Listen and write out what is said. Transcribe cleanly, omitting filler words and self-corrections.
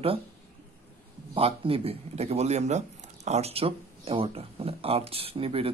বাঁক নিবে, এটাকে বলি আমরা arch of aorta, মানে আর্চ নিবে। এটা।